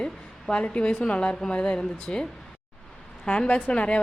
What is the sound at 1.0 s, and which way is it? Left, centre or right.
Speech, left.